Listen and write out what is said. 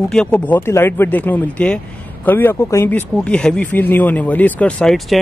Scooty आपको बहुत ही light weight देखने को मिलती है, कभी आपको कहीं भी scooty heavy feel नहीं होने वाली। इसका साइड स्टैंड।